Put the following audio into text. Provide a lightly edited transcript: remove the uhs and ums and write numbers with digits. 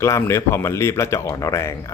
กล้ามเนื้อพอมันลีบแล้วจะอ่อนแรง